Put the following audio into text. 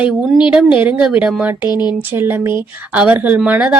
உன்னிடம் நெருங்க விடமாட்டேன் என் செல்லமே. அவர்கள் மனதால்.